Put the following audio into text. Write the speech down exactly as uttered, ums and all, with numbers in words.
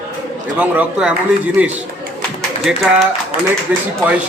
এবং রক্ত এমনই জিনিস যেটা অনেক বেশি পয়সা।